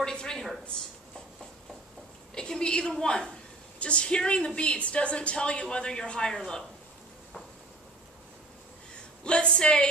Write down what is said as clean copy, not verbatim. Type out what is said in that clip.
43 hertz. It can be either one. Just hearing the beats doesn't tell you whether you're high or low. Let's say